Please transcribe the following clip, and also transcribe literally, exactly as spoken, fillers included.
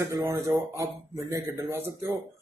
डलवाना चाहो आप मिडनाइट के डलवा सकते हो।